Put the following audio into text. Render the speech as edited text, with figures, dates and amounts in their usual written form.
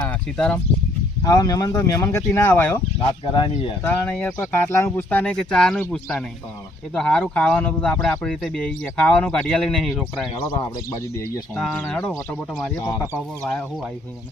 હા સીતારામ, આવા મહેમાન તો મહેમાન ગતિ ના આવાય હો. વાત કરાની યાર. તાણ યાર કોઈ ખાટલાનું પૂછતા નહીં કે ચાનું પૂછતા નહીં. એ તો સારું ખાવાનું હતું તો આપણે આપણી રીતે બેહી ગયા. ખાવાનું કાઢી લઈ નહીં છોકરાએ. ચાલો તો આપણે એક બાજુ બેહીએ. તાણ હેડો, ઓટો બોટો મારીએ. પપ્પા પપ્પા વાયા હું આવી હોય.